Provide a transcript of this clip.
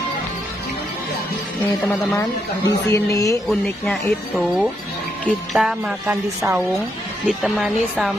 Nih teman-teman, di sini uniknya itu kita makan di saung ditemani sama